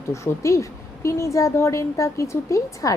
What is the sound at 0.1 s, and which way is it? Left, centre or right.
Speech, left.